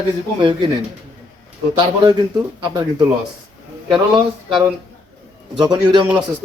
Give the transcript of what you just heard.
KG কমেও কিনেন, তো তারপরেও কিন্তু আপনার কিন্তু লস। কেন লস? কারণ যখন ইউরিয়া মোলাসেস।